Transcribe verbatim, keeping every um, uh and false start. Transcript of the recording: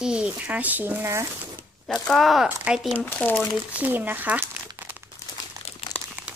อีก ห้า ชิ้นนะ แล้วก็ไอติมโคนวิปครีมนะคะ